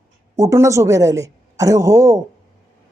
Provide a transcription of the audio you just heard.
उठूनच उभे राहिले. अरे हो.